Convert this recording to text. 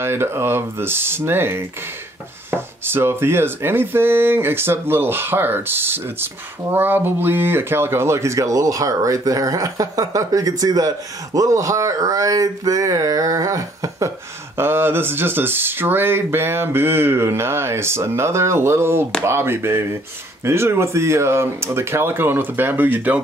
Of the snake. So if he has anything except little hearts, it's probably a calico. And look, he's got a little heart right there. You can see that little heart right there. This is just a straight bamboo. Nice. Another little Bobby baby. And usually with the calico and with the bamboo, you don't